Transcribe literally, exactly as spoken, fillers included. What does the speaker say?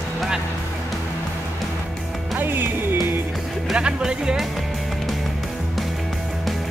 Silakan. Hai, gerakan boleh juga ya.